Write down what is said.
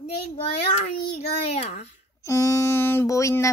이거야, 이거야. 뭐 있나?